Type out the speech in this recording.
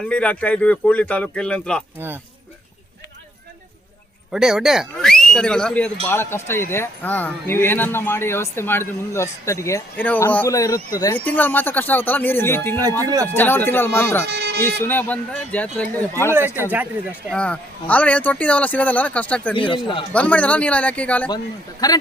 ನೀರು ಹಾಕ್ತಾ ಇದ್ವಿ ಕೂಡ್ಲಿ ತಾಲೂಕಿನ. ಒಡ್ಡೆ ಒಡ್ಡೆ. ನೀರು ಕುಡಿಯೋದು ಬಹಳ ಕಷ್ಟ ಇದೆ. ನೀವು ಏನನ್ನ ಮಾಡಿ ವ್ಯವಸ್ಥೆ ಮಾಡಿದ್ರೆ ಮುಂದೆ ವರ್ಷದಟ್ಟಿಗೆ ಅನುಕೂಲ ಇರುತ್ತದೆ. ಈ ತಿಂಗಳಲ್ಲಿ ಮಾತ್ರ ಕಷ್ಟ ಆಗುತ್ತಲ್ಲ ನೀರಿಂದ? ಈ ತಿಂಗಳ ಮಾತ್ರ ಕಷ್ಟ. ಜನವರಿ ತಿಂಗಳಲ್ಲಿ ಮಾತ್ರ. ಈ ಸುನೆ ಬಂದ ಜಾತ್ರೆಯಲ್ಲಿ ಬಹಳ ಕಷ್ಟ ಆಗುತ್ತೆ. ಆಲ್ರೆಡಿ ಎಲ್ಲಿ ತೊಟ್ಟಿದಾವಲ್ಲ, ಸಿಗೋದಲ್ಲ, ಕಷ್ಟ ಆಗ್ತದೆ ನೀರು. ಬಂದ್ ಮಾಡಿದಾರಲ್ಲ ನೀರು ಇಲಾಖೆ ಈಗಾಗಲೇ. ಬಂದ್ ಕರೆಂಟ್.